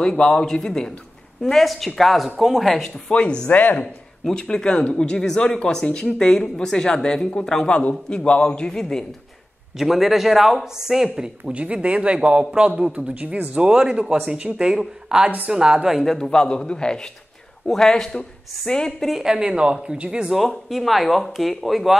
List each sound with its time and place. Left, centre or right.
0.0 s speech: centre
3.1 s speech: centre
3.4 s speech: left
3.8 s a man's voice: centre
9.8 s speech: centre
11.5 s speech: right
12.9 s speech: right
13.6 s speech: centre
16.1 s speech: centre
18.9 s speech: centre
19.2 s speech: centre
20.2 s speech: centre